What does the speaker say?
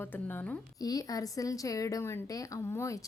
ఈ అరిసెలు చేయడం అంటే అమ్మో.